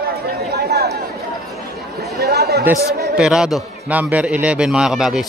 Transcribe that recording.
Desperado, number 11 mga kabagis.